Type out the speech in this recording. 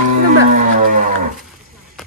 Ini, Mbak.